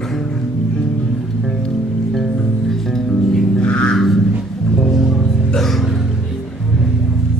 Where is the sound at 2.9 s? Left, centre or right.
Centre.